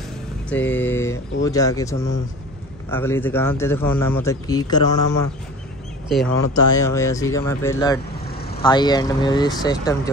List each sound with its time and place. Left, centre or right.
0.7 s speech: centre
6.0 s speech: centre
8.3 s vehicle: left
8.6 s speech: centre